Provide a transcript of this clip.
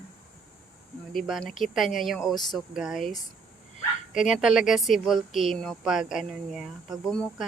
Oh, di ba? Nakita niyo yung usok, guys. Ganyan talaga si volcano pag ano niya, pag bumuka.